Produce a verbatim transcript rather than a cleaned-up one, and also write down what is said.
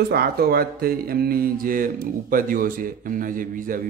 દોસ્તો, આ તો વાત થઈ એમની જે ઉપાધિઓ છે, એમના જે બીજા.